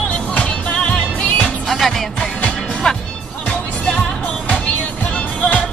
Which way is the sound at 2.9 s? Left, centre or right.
Centre.